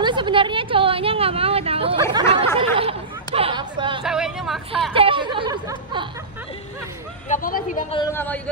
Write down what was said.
Lu sebenarnya cowoknya nggak mau tahu. Maksa. Ceweknya maksa. Gak apa-apa sih, Bang, kalau lu nggak mau juga.